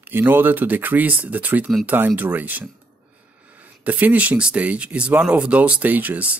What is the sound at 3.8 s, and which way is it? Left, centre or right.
Speech, centre.